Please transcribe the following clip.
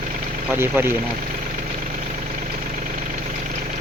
พอดีพอดีนะครับ